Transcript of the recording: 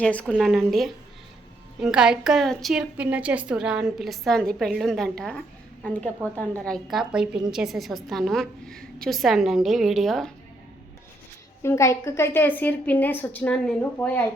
చేసుకున్నానండి. ఇంకా అక్క చీరకు పిన్న చేస్తురా అని పిలుస్తుంది, పెళ్ళుందంట, అందుకే పోతాండారు అక్క. పోయి పిన్ చేసేసి వస్తాను, చూస్తానండి వీడియో. ఇంకా ఎక్కకైతే చీర పిన్నేసి వచ్చినాను నేను. పోయి.